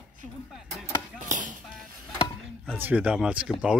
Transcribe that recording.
Als wir damals gebaut